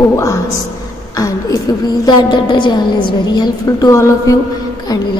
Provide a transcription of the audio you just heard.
Hours. And if you feel that the channel is very helpful to all of you, kindly